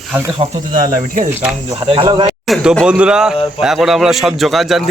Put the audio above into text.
হালকা শক্ত হতে দেওয়া লাগবে, ঠিক আছে? কারণ হাতের তো বন্ধুরা এখন আমরা সব জোগাড় জানতে।